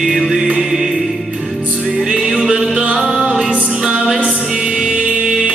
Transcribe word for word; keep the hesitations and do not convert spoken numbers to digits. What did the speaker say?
З вірію вертались навесні.